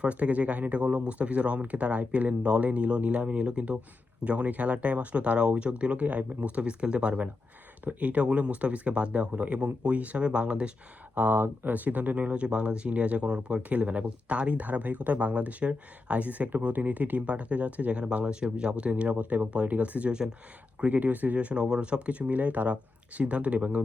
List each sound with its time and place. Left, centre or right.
0.0 s speech: right
11.1 s speech: right; by 20.3 s centre
20.8 s speech: right